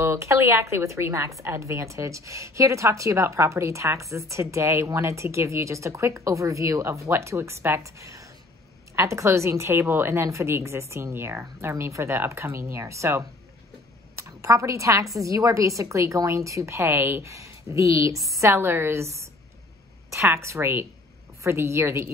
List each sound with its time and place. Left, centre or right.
0.0 s a woman's voice: right
18.5 s a woman's voice: right